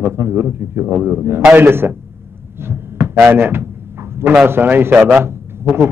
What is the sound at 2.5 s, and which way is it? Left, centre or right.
Heart sounds, right.